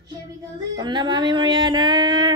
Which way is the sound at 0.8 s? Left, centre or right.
Centre.